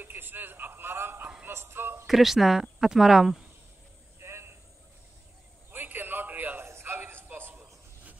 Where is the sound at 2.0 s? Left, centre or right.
Centre.